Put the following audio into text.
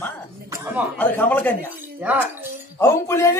ஆமா, அது கமலக்கன்யா. அவங்க புள்ளியே.